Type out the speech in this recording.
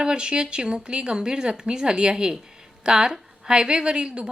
वर्षीय चिमुकली गंभीर जखमी झाली आहे. कार हायवेवरील.